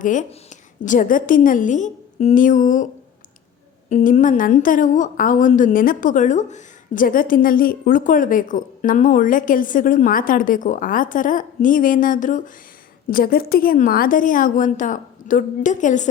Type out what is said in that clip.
ಹಾಗೆ ಜಗತ್ತಿನಲ್ಲಿ ನೀವು ನಿಮ್ಮ ನಂತರವೂ ಆ ಒಂದು ನೆನಪುಗಳು ಜಗತ್ತಿನಲ್ಲಿ ಉಳ್ಕೊಳ್ಬೇಕು, ನಮ್ಮ ಒಳ್ಳೆಯ ಕೆಲಸಗಳು ಮಾತಾಡಬೇಕು. ಆ ಥರ ನೀವೇನಾದರೂ ಜಗತ್ತಿಗೆ ಮಾದರಿ ಆಗುವಂಥ ದೊಡ್ಡ ಕೆಲಸ.